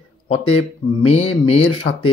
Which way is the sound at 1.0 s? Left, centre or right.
Left.